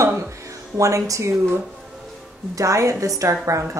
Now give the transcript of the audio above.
Wanting to dye it this dark brown color.